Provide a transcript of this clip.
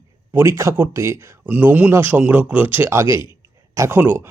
পরীক্ষা করতে নমুনা সংগ্রহ করেছে আগেই। এখনও।